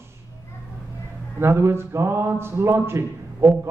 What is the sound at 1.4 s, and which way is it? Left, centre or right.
A man's voice, right.